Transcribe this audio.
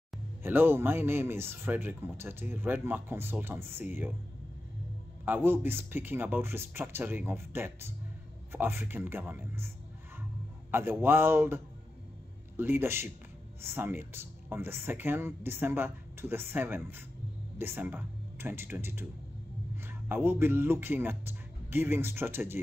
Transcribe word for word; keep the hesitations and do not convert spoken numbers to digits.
Hello, my name is Frederick Muteti, Redmark Consultant C E O. I will be speaking about restructuring of debt for African governments at the World Leadership Summit on the second December to the seventh December twenty twenty-two. I will be looking at giving strategy.